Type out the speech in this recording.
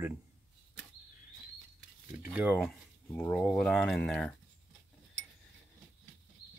Good to go. Roll it on in there.